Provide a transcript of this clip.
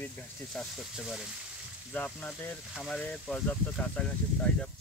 ঘাসটি চাষ করতে পারেন, যা আপনাদের খামারের পর্যাপ্ত কাঁচা ঘাসের চাহিদা।